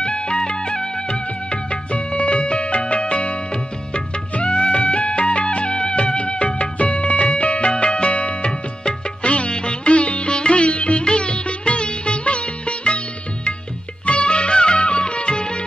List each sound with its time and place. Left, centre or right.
0.0 s music: left
9.2 s sitar: left
14.0 s music: left